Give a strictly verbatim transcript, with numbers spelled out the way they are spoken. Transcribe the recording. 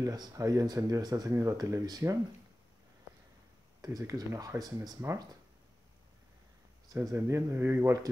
Ahí ya encendió, está encendiendo la televisión. Te dice que es una Hisense Smart. Está encendiendo. Yo igual.